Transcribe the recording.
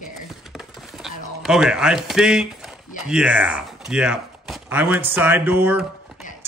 Care at all. Okay, I think, yeah. I went side door. Yikes.